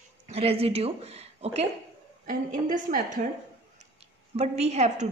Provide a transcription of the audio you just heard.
residue. Okay, and in this method what we have to